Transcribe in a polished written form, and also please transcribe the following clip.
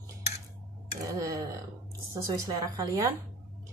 Sesuai selera kalian.